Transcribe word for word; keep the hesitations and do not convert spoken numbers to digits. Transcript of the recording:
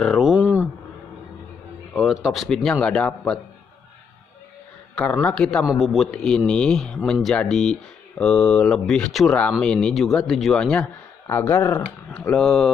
Cenderung eh, top speednya nggak dapet. Karena kita membubut ini menjadi eh, lebih curam, ini juga tujuannya agar le